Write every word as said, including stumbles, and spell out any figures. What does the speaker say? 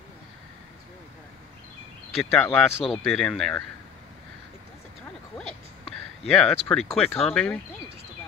It's really good. Get that last little bit in there. It does it kind of quick. Yeah, that's pretty quick, huh, baby? Thing just about.